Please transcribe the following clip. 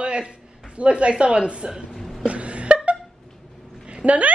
It looks like someone's. No, no.